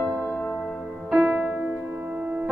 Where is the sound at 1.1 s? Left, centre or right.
Centre.